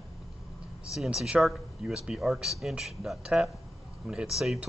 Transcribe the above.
CNC Shark, USB arcs inch.tap. I'm going to hit save.